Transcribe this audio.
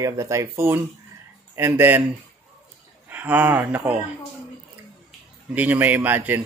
Of the typhoon. And then, nako, hindi nyo mai-imagine.